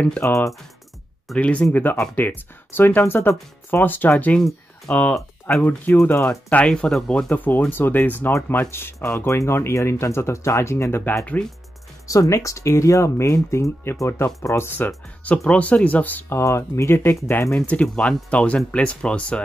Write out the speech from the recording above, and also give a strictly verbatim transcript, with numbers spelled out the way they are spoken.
Uh, releasing with the updates. So in terms of the fast charging, uh, I would give the tie for the both the phones. So there is not much uh, going on here in terms of the charging and the battery. So next area, main thing about the processor. So processor is of uh, MediaTek Dimensity one thousand plus processor.